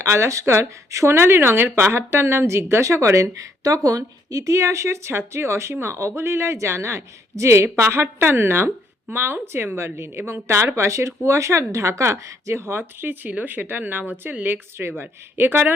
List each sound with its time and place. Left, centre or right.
0.0 s speech: right
9.4 s speech: right
12.6 s speech: right